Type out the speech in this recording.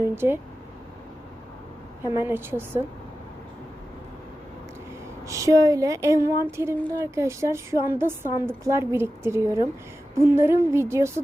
Önce hemen açılsın. Şöyle envanterimde arkadaşlar şu anda sandıklar biriktiriyorum. Bunların videosu